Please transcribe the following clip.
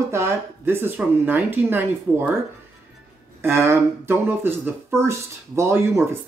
With that, this is from 1994. Don't know if this is the first volume or if it's